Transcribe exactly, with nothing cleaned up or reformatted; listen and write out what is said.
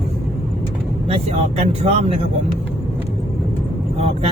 มาสิออกกันทรอมนะครับผม ออกกัน